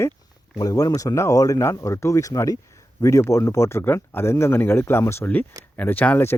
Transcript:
உங்களுக்கு வேணும்னு சொன்னால் ஆல்ரெடி நான் ஒரு 2 வீக்ஸ் முன்னாடி வீடியோ ஒன்று போட்டிருக்கிறேன். அது எங்கெங்கே நீங்கள் எடுக்கலாம்னு சொல்லி என்னோடய சேனலை செக்.